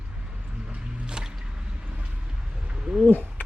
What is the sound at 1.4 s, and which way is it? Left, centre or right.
Drip, right.